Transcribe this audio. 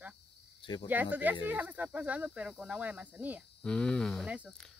Sí, ya estos días sí ya me está pasando, pero con agua de manzanilla. Con eso.